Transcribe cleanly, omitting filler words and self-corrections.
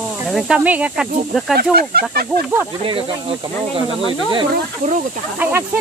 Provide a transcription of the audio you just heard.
Kami gakagubot. Libre ka kamo ka langoy di. Puro ko ta. Ay.